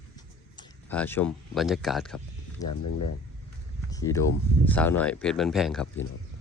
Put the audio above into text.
พาชมบรรยากาศครับ ยามแลงๆ ที่โดมสาวน้อยเพชรบ้านแพงครับพี่น้อง